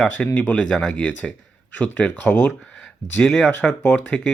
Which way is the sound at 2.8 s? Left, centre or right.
Centre.